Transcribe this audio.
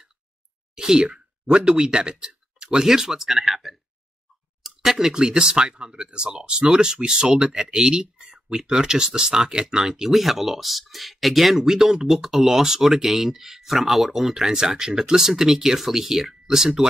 Here, what do we debit? Well, here's what's going to happen. Technically, this 500 is a loss. Notice we sold it at 80. We purchased the stock at 90. We have a loss. Again, we don't book a loss or a gain from our own transaction. But listen to me carefully here. Listen to what